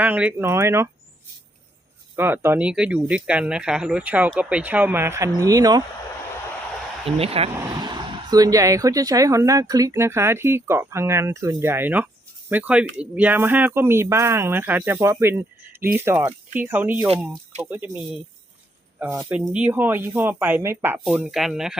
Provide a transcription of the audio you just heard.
างเล็กน้อยเนาะ ก็ตอนนี้ก็อยู่ด้วยกันนะคะ รถเช่าก็ไปเช่ามาคันนี้เนาะ เห็นไหมคะ ส่วนใหญ่เขาจะใช้ Honda Click นะคะ ที่เกาะพะงันส่วนใหญ่เนาะไม่ค่อยยามาฮ่าก็มีบ้างนะคะเฉพาะเป็นรีสอร์ทที่เขานิยมเขาก็จะมี เป็นยี่ห้อยี่ห้อไปไม่ปะปนกันนะคะ